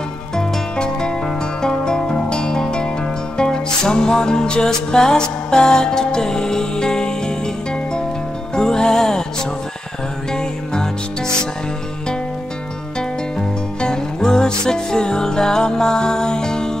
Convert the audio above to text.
Someone just passed by today who had so very much to say, and words that filled our minds.